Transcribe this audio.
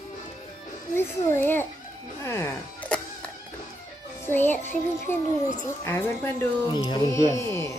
ไม่สวยอ่ะ สวยอ่ะให้เพื่อนๆดูหน่อยสิ เพื่อนๆดู นี่ครับเพื่อนๆ